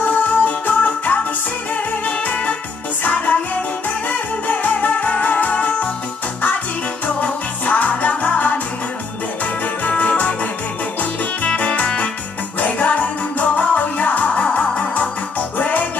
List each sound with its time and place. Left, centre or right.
0.1 s music: left
4.5 s music: left
7.2 s music: left
9.8 s organ: left
11.0 s music: left